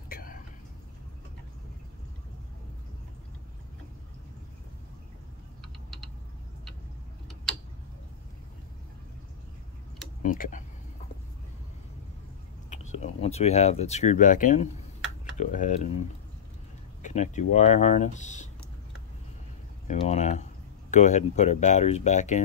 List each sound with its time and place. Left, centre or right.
0.1 s whispering: left
10.2 s speech: left
12.6 s speech: centre
17.0 s speech: centre
19.9 s speech: centre